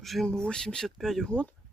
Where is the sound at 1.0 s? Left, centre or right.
Centre.